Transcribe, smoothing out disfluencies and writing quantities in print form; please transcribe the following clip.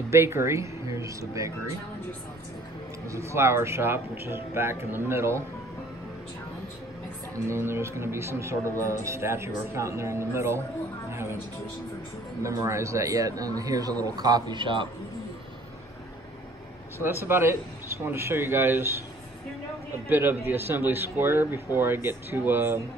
Bakery. Here's the bakery. There's a flower shop, which is back in the middle. And then there's going to be some sort of a statue or fountain there in the middle. I haven't memorized that yet. And here's a little coffee shop. So that's about it. Just wanted to show you guys a bit of the Assembly Square before I get to